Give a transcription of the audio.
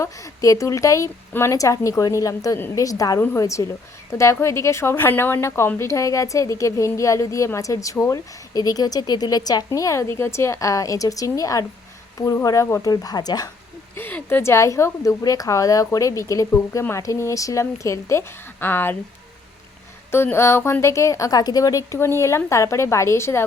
তেঁতুলটাই মানে চাটনি করে নিলাম, তো বেশ দারুণ হয়েছিল। তো দেখো এদিকে সব রান্নাবান্না কমপ্লিট হয়ে গেছে। এদিকে ভেন্ডি আলু দিয়ে মাছের ঝোল, এদিকে হচ্ছে তেঁতুলের চাটনি, আর ওদিকে হচ্ছে এঁচোড় চিংড়ি আর পুরভরা পটল ভাজা। তো যাই হোক, দুপুরে খাওয়া দাওয়া করে বিকেলে পুকুকে মাঠে নিয়ে এসেছিলাম খেলতে। আর তো ওখান থেকে কাকিদের বাড়ি একটুখানি এলাম, তারপরে বাড়ি এসে।